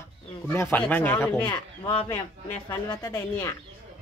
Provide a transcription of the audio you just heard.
คุณแม่ฝันว่าไงครับผม แม่บ่ แม่ฝันว่าแต่ใดเนี่ย